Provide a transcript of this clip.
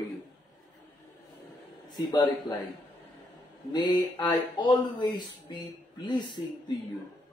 You. Ziba replied, "May I always be pleasing to you."